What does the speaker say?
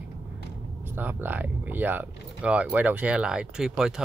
Stop lại. Bây giờ rồi quay đầu xe lại, three point.